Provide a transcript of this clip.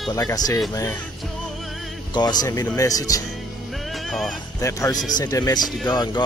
But like I said, man, God sent me the message. That person sent that message to God, and God